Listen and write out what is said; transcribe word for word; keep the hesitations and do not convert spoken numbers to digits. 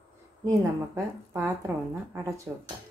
ഇനി നമുക്ക് പാത്രം ഒന്ന് അടച്ചു വെക്കാം.